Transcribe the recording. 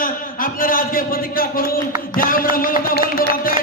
আপনারা আজকে প্রতিজ্ঞা করুন যে আমরা মমতা বন্দ্যোপাধ্যায়।